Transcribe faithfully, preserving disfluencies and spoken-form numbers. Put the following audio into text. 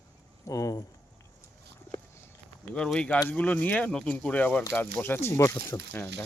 ও। এবার ওই গাছগুলো নিয়ে নতুন করে আবার গাছ বসাচ্ছি। বসাচ্ছেন। হ্যাঁ।